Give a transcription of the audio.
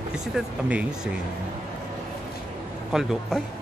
Isn't that amazing? Ay!